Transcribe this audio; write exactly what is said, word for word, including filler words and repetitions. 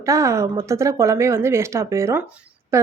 மொத்தத்தில் குழம்பே வந்து வேஸ்ட்டாக போயிடும். இப்போ.